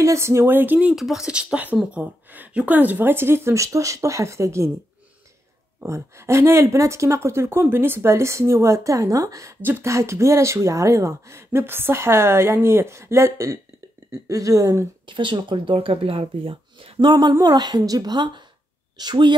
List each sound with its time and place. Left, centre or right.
0.0 s speech: right
0.9 s speech: centre; by 4.6 s right
5.9 s speech: right
9.6 s speech: right
9.8 s a woman's voice: right
15.0 s speech: right
17.0 s a woman's voice: right
17.3 s a woman's voice: right